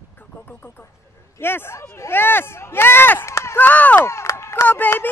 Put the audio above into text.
Go, go, go, go, go. Yes, yes, yes! Go! Go, baby!